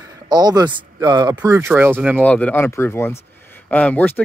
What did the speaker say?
All the approved trails and then a lot of the unapproved ones. We're sticking.